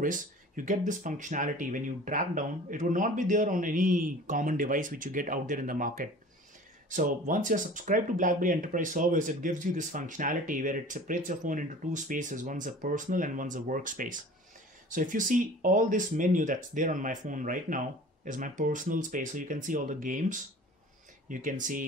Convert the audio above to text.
You get this functionality when you drag down. It will not be there on any common device which you get out there in the market. So once you're subscribed to BlackBerry Enterprise Service, it gives you this functionality where it separates your phone into two spaces. One's a personal and one's a workspace. So if you see all this menu that's there on my phone right now is my personal space. So you can see all the games. You can see